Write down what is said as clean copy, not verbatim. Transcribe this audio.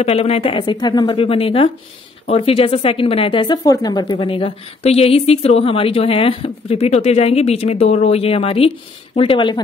पहले बनाया था ऐसा ही थर्ड नंबर पे बनेगा, और फिर जैसा सेकंड बनाया था ऐसा फोर्थ नंबर पे बनेगा। तो यही 6 रो हमारी जो है रिपीट होते जाएंगी, बीच में 2 रो ये हमारी उल्टे वाले।